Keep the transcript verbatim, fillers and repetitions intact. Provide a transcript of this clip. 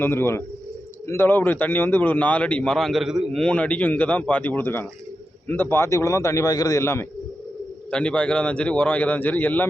வந்துருக்கு பாருங்க. இந்த அளவு இப்படி தண்ணி வந்து இப்படி ஒரு நாலு அடி மரம் அங்கே இருக்குது, மூணு அடிக்கும் இங்கே தான் பாத்தி கொடுத்துருக்காங்க. இந்த பாத்திக்குள்ளே தான் தண்ணி பாய்க்கிறது எல்லாமே. தண்ணி பாய்க்கிறதா இருந்தாலும் சரி, உரம் வைக்கிறதா இருந்தாலும் சரி, எல்லாமே.